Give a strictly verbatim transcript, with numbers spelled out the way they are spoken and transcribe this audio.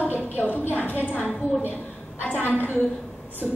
เก็บเกี่ยวทุกอย่างที่อาจารย์พูดเนี่ย อาจารย์คือสุด